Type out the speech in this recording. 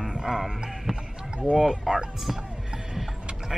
Wall art.